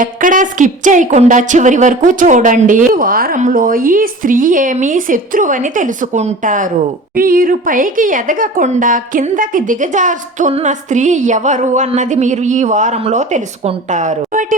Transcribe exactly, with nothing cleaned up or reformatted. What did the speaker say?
ఎక్కడా స్కిప్ చేయకుండా చివరి వరకు చూడండి. ఈ వారంలో ఈ స్త్రీ ఏమి శత్రువని తెలుసుకుంటారు. మీరు పైకి ఎదగకుండా కిందకి దిగజారుస్తున్న స్త్రీ ఎవరు అన్నది మీరు ఈ వారంలో తెలుసుకుంటారు. కాబట్టి.